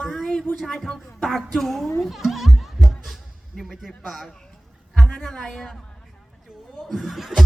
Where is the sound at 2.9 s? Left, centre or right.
Centre.